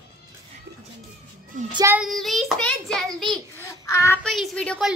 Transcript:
जल्दी से जल्दी आप इस वीडियो को।